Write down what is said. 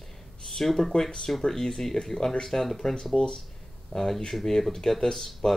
Super quick, super easy. If you understand the principles, you should be able to get this. But